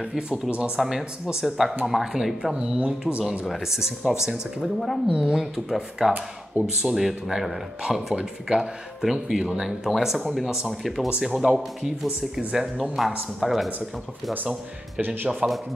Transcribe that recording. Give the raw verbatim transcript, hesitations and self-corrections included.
E futuros lançamentos, você tá com uma máquina aí para muitos anos, galera. Esse cinco mil e novecentos aqui vai demorar muito para ficar obsoleto, né, galera? Pode ficar tranquilo, né? Então essa combinação aqui é para você rodar o que você quiser no máximo, tá, galera? Isso aqui é uma configuração que a gente já fala aqui.